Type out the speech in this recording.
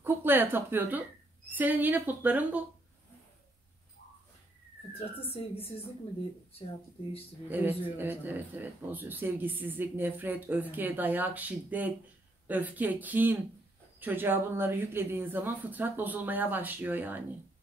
Kuklaya tapıyordu. Senin yine putların bu. Fıtratı sevgisizlik mi şey yaptı, değiştiriyor, bozuyor o Evet, evet, zaman. evet, bozuyor. Sevgisizlik, nefret, öfke, dayak, şiddet, öfke, kin. Çocuğa bunları yüklediğin zaman fıtrat bozulmaya başlıyor yani.